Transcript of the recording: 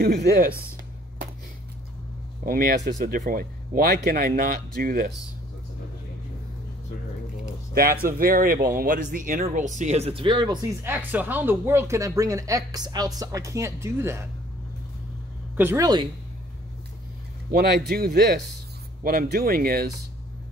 Do this? Well, let me ask this a different way. Why can I not do this? That's a variable. And what does the integral see as its variable? C is x. So how in the world can I bring an x outside? I can't do that. Because really, when I do this, what I'm doing is